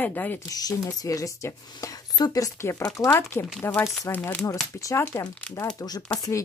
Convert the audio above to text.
Дарит ощущение свежести. Суперские прокладки. Давайте с вами одну распечатаем. Да, это уже последний.